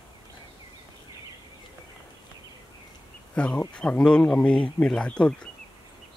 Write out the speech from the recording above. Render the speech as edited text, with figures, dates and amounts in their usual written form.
แล้วฝั่งโน้นก็มีหลายต้น